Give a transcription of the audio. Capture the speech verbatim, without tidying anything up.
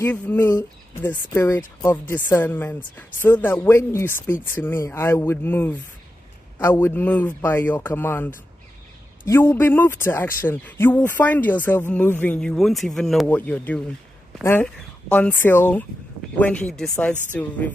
Give me the spirit of discernment so that when you speak to me, I would move. I would move by your command. You will be moved to action. You will find yourself moving. You won't even know what you're doing. Eh? Until when he decides to reveal.